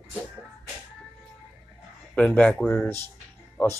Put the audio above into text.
Bend backwards. Also.